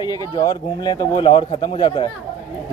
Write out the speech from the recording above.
ये कि जौहर घूम लें तो वो लाहौर ख़त्म हो जाता है।